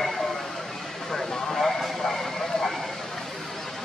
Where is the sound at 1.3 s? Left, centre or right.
Centre.